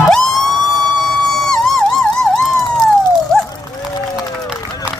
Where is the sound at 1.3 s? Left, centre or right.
Centre.